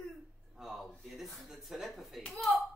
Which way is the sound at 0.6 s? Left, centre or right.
Centre.